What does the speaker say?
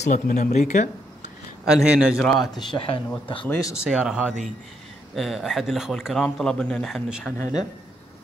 وصلت من أمريكا. انهينا إجراءات الشحن والتخليص. السيارة هذه أحد الاخوة الكرام طلب ان نحن نشحنها له.